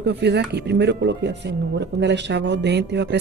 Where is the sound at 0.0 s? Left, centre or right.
Right.